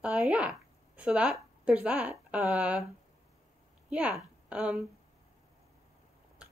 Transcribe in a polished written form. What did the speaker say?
Yeah. So there's that. Yeah.